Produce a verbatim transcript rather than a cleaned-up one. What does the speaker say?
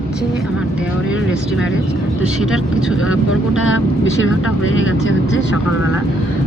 হচ্ছে আমার দেওরের রেজিস্ট্রি ম্যারেজ, তো সেটার কিছু পর্বটা বেশিরভাগটা হয়ে গেছে হচ্ছে সকালবেলা।